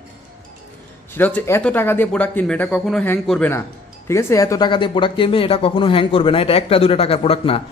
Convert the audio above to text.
সেটা হচ্ছে এত টাকা দিয়ে প্রোডাক্ট কিনবে এটা কখনো হ্যাং করবে না, ঠিক আছে? এত টাকা দিয়ে প্রোডাক্ট কিনবে এটা কখনো হ্যাং করবে না, এটা একটা দুটো টাকার প্রোডাক্ট না।